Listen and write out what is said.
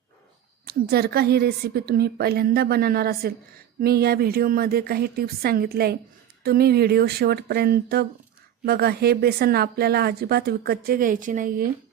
जर का ही रेसिपी तुम्ही पहिल्यांदा बनवणार असेल, मी या व्हिडिओमध्ये काही टिप्स सांगितले आहे, तुम्ही व्हिडिओ शेवटपर्यंत बघा. हे बेसन आपल्याला अजिबात विकतचे घ्यायचे नाही आहे.